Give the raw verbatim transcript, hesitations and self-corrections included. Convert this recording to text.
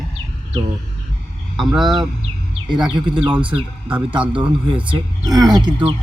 তো আমরা এর আগেও কিন্তু লঞ্চের দাবিতে আন্দোলন হয়েছে, কিন্তু।